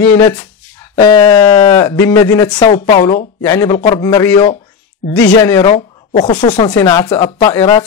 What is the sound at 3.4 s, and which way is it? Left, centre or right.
Speech, centre.